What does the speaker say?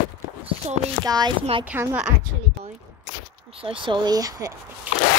Sorry guys, my camera actually died. I'm so sorry if it.